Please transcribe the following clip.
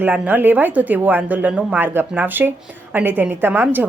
ન લેવાય તો તેઓ આંદોલનનો માર્ગ અપનાવશે અને તેની તમામ.